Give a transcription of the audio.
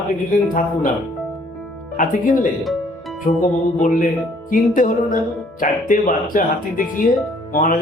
কিছুদিন থাকুন। আমি হাতি কিনলে? শঙ্করবাবু বললে, কিনতে হলো না, চারটে বাচ্চা হাতি দেখিয়ে মহারাজা।